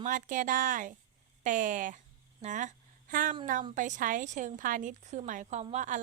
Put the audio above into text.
มารถแก้ได้ แต่นะห้ามนำไปใช้เชิงพาณิชย์คือหมายความว่าอะไร